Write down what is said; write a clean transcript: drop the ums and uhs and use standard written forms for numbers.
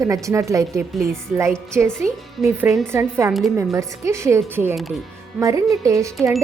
నచ్చినట్లయితే please like చేసి మీ friends and family మెంబర్స్కి షేర్ చేయండి. మరిన్ని టేస్టీ అండ్